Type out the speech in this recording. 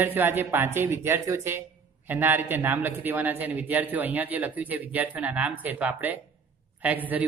વિદ્યાર્થીઓ, આજે પાંચેય વિદ્યાર્થીઓ છે એના આ રીતે નામ લખી દેવાના છે. અને વિદ્યાર્થીઓ, અહીંયા જે લખ્યું છે વિદ્યાર્થીઓના નામ છે, તો આપણે એક્સ ધરી.